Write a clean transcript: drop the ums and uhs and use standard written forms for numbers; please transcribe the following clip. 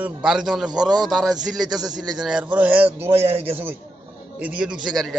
বাড়ি দনের পরও তারা চিল্লাইতেছে, চিল্লাইতেছে, এরপরে হ্যাঁ দৌড়াই গেছে কই, এদিকে ঢুকছে গাড়িটা।